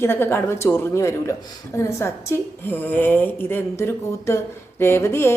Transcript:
ഇതൊക്കെ കാണുമ്പോൾ ചൊറിഞ്ഞു വരുമല്ലോ. അങ്ങനെ സച്ചി, ഇതെന്തൊരു കൂത്ത് രേവതിയെ.